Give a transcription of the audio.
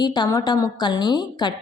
ఈ టమోటా ముక్కల్ని కట్